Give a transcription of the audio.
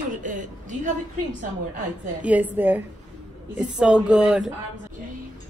Do you have a cream somewhere? Ah, it's there. Yes, there. It's so good. Arms, okay.